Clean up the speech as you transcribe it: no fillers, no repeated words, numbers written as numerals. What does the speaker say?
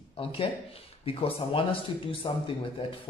Okay? Because I want us to do something with that.